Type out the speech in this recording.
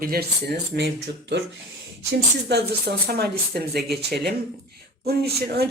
Bilirsiniz, mevcuttur. Şimdi siz de hazırsanız hemen listemize geçelim. Bunun için önce